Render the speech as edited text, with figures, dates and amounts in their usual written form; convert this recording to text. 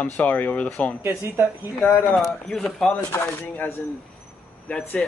I'm sorry over the phone. Because he thought he was apologizing as in, that's it.